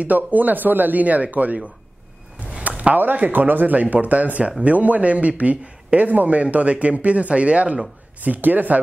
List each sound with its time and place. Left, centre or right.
0.0 s speech: right
2.4 s a sound: right
3.0 s speech: right
8.2 s speech: right